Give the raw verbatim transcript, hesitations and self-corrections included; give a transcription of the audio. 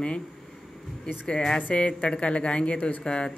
में इसके ऐसे तड़का लगाएंगे तो इसका।